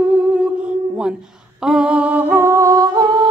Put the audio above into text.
1. Ah.